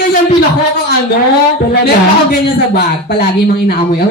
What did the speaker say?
Ganyan din ako kung ano. Talaga? Meron ako ganyan sa bag. Palagi mga inaamoy.